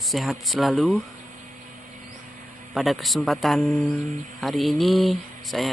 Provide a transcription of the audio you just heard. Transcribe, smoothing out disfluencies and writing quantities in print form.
Sehat selalu. Pada kesempatan hari ini saya